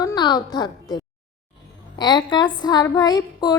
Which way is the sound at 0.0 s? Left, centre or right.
Centre.